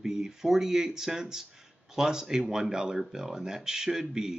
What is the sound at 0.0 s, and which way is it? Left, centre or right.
Speech, centre.